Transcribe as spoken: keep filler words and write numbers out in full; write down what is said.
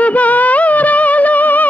বরল।